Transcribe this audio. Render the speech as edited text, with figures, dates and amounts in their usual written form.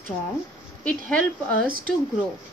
Strong. It helps us to grow.